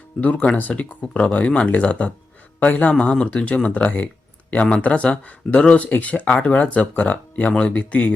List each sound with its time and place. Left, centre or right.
0.2 s a man's voice: left